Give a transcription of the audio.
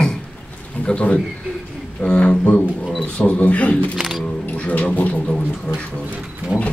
который был создан и уже работал довольно хорошо. Он